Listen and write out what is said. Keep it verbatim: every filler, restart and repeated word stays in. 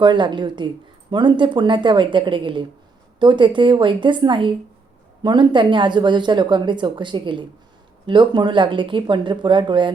कळ लागली होती. म्हणून ते पुन्हा त्या वैद्याकडे गेले. तो तेथे वैद्यच नाही. म्हणून त्यांनी आजूबाजूच्या लोकांकडे चौकशी केली. लोक म्हणू लागले की पंढरपुरात डोळ्या.